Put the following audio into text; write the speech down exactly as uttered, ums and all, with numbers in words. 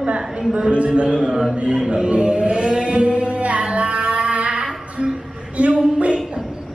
Mbak Limbuk. Wilujeng dalu, Mbak Rani, Mbak Bos. Eh, alah. Yumi.